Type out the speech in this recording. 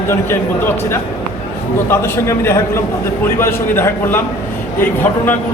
যেন কি আমি বলতে পারছি না। তো তাদের সঙ্গে আমি দেখা করলাম, তাদের পরিবারের সঙ্গে দেখা করলাম। এই ঘটনাগুলো।